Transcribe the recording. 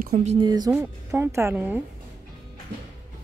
Combinaison pantalon.